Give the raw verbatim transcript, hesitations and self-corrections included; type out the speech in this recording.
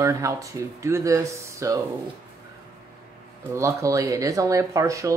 Learn how to do this, so luckily it is only a partial.